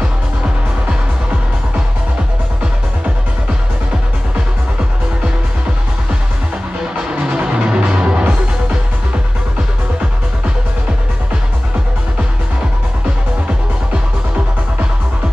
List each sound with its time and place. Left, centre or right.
7.0 s music: right